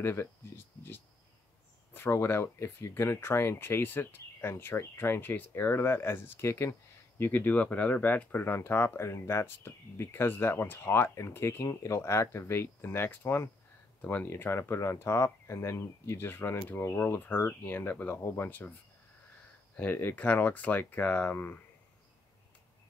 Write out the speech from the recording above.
Of it, just throw it out. If you're gonna try and chase it and try and chase air to that as it's kicking, you could do up another batch, put it on top, and that's because that one's hot and kicking, it'll activate the next one, the one that you're trying to put it on top, and then you just run into a world of hurt, and you end up with a whole bunch of, it kind of looks like